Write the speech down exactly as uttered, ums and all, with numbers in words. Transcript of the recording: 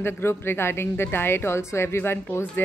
The group regarding the diet also, everyone posts their.